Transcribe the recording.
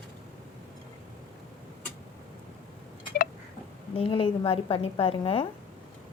நீங்களும் இது மாதிரி பண்ணி பாருங்கள்.